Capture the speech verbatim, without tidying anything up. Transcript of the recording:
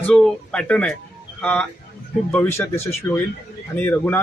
जो पॅटर्न आहे हा खूप भविष्यात यशस्वी होईल आणि रघुनाथ.